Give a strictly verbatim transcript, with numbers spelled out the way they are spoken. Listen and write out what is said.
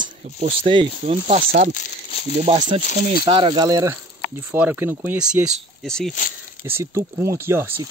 Eu postei, foi ano passado, e deu bastante comentário, a galera de fora que não conhecia esse, esse, esse tucum aqui, ó. Esse